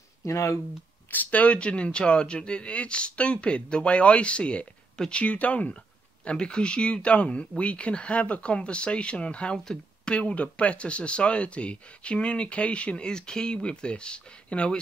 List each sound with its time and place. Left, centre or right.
0.2 s speech: left
1.1 s speech: left